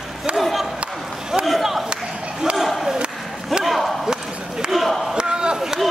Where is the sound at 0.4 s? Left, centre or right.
Centre.